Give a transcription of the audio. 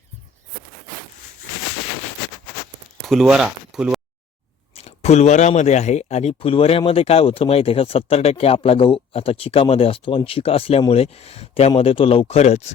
फुलवरामध्ये आहे. आणि फुलवऱ्यामध्ये काय होतं माहिती आहे का, 70% आपला गहू आता चिकामध्ये असतो आणि चिक असल्यामुळे त्यामध्ये तो लवकरच.